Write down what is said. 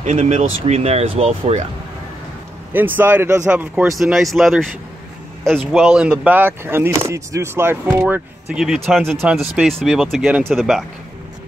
in the middle screen there as well for you. Inside, it does have, of course, the nice leather as well in the back, and these seats do slide forward to give you tons and tons of space to be able to get into the back.